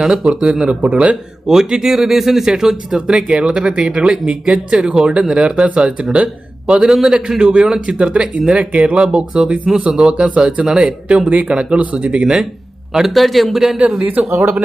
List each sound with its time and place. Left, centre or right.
0.0 s speech: centre
1.5 s speech: centre
12.9 s a man's voice: centre
14.3 s speech: right